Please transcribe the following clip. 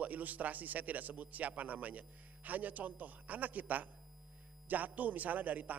Ilustrasi, saya tidak sebut siapa namanya. Hanya contoh, anak kita jatuh misalnya dari tangga.